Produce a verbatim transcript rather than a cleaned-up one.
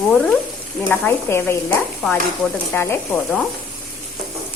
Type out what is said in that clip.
ஒரு மிளகாய் தேவையில்லை, பாதி போட்டுக்கிட்டாலே போதும்.